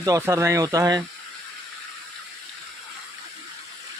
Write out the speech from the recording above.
तो असर नहीं होता है।